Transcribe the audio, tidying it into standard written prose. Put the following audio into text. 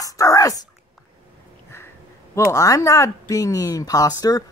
Well, I'm not being an imposter.